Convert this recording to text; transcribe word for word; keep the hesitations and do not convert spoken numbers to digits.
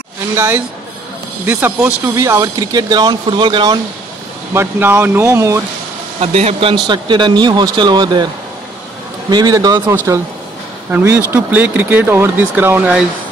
And guys, this supposed to be our cricket ground, football ground, but now no more. Uh, they have constructed a new hostel over there, maybe the girls' hostel. And we used to play cricket over this ground, guys.